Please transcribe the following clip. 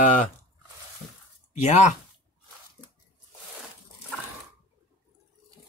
Yeah.